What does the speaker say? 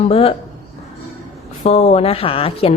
Number 4 นะคะเขียน